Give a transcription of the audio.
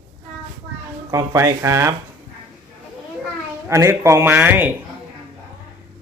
กองไฟครับ อันนี้กองไม้